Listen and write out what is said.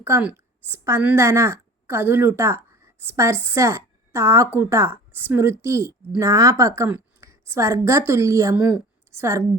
స్పందన కదులుట, స్పర్శ తాకుట, స్మృతి జ్ఞాపకం, స్వర్గతుల్యము.